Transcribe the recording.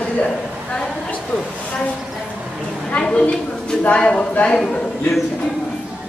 दायाँ भयो, दायाँ।